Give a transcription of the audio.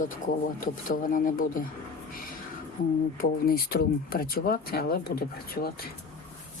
Додатково, тобто вона не буде у повний струм працювати, але буде працювати.